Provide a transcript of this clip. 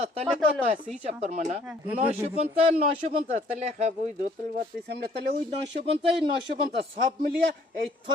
তাহলে কত আছে হিসাব করবো না? 950 950, তাহলে খাবো ওই দোতল বাতি সামনে, তাহলে ওই 950 950 সব মিলিয়ে এই।